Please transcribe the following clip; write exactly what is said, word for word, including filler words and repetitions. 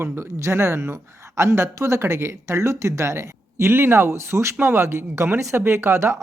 ಜನರನ್ನು ಅಂಧತ್ವದ ಕಡೆಗೆ ತಳ್ಳುತ್ತಿದ್ದಾರೆ. ಇಲ್ಲಿ ನಾವು ಸೂಕ್ಷ್ಮವಾಗಿ ಗಮನಿಸಬೇಕಾದ.